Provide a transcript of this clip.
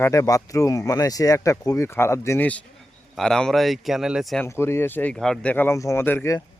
ঘাটে বাথরুম মানে সে একটা খুবই খারাপ জিনিস। আর আমরা এই ক্যানেলে স্নান করিয়ে এসে এই ঘাট দেখালাম তোমাদেরকে।